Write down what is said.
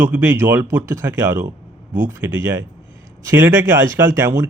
চোখ বেয়ে জল পড়তে থাকে আরও, বুক ফেটে যায়। ছেলেটাকে আজকাল তেমন।